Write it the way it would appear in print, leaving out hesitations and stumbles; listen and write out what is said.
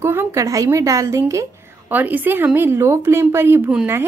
को हम कढ़ाई में डाल देंगे और इसे हमें लो फ्लेम पर ही भूनना है।